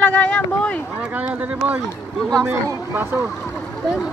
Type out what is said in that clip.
Lagayan, boy. Kaya, kaya, dali boy. Baso. Baso.